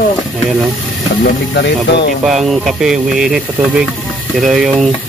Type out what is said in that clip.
Ayan o. Paglamig na rito. Mabuti pa ang kape, umiinit sa tubig. Pero yung